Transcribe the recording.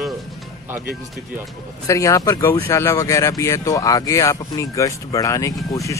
आगे की स्थिति आपको पता है। सर, यहाँ पर गौशाला वगैरह भी है, तो आगे आप अपनी गश्त बढ़ाने की कोशिश